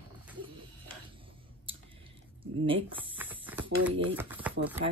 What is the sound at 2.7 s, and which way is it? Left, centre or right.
Speech, centre.